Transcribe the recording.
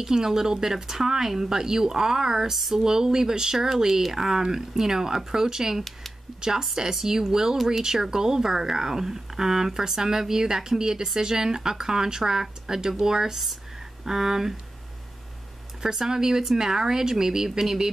Taking a little bit of time, but you are slowly but surely, you know, approaching justice. You will reach your goal, Virgo. For some of you, that can be a decision, a contract, a divorce. For some of you, it's marriage. Maybe you've been